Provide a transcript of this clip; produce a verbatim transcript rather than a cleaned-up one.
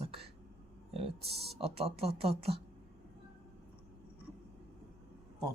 Evet. Atla atla atla atla.